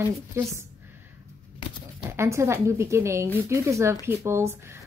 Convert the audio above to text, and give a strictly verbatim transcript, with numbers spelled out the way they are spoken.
And just enter that new beginning. You do deserve people's